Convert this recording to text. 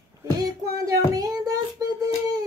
E quando eu me despedi.